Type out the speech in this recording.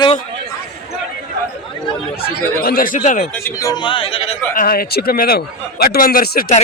ಒಂದು ವರ್ಷದ ಅದಾವ. ಹಾಂ, ಹೆಚ್ಚು ಕಮ್ಮಿ ಅದಾವು. ಒಟ್ಟು ಒಂದು ವರ್ಷ.